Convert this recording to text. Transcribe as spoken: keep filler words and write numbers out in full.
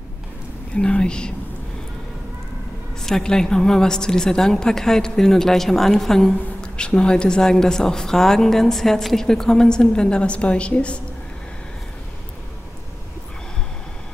Genau, ich sage gleich nochmal was zu dieser Dankbarkeit, will nur gleich am Anfang schon heute sagen, dass auch Fragen ganz herzlich willkommen sind, wenn da was bei euch ist.